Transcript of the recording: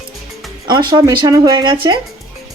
আমার সব মেশানো হয়ে গেছে।